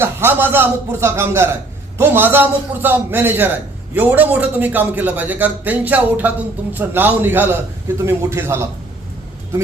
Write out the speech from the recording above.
हा माझा अहमदपूरचा कामगार आहे, तो माझा अहमदपूरचा मॅनेजर आहे. एवढं मोठं तुम्ही काम केलं पाहिजे, कारण त्यांच्या ओठातून तुमचं नाव निघालं की तुम्ही मोठे झालात. तुम्ही.